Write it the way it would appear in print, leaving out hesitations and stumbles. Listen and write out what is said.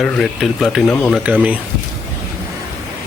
Red tail platinum, ওনাকে আমি।